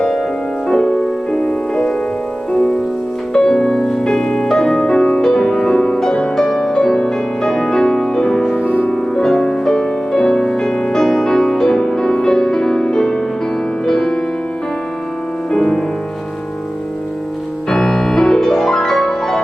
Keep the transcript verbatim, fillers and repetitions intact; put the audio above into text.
(no speech)